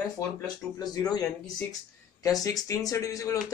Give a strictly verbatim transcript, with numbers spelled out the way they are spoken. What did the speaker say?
है? Four plus two plus zero यानी कि सिक्स। क्या सिक्स तीन से डिविजिबल होता है?